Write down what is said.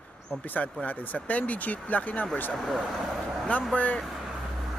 Umpisahan po natin sa 10-digit lucky numbers abroad. Number